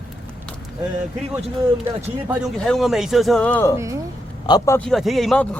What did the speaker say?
그리고 지금 내가 진일파종기 사용함에 있어서 네. 앞바퀴가 되게 이만큼.